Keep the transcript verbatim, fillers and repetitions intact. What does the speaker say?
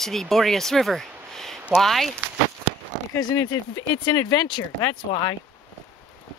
To the Boreas River. Why? Because it's an adventure, that's why.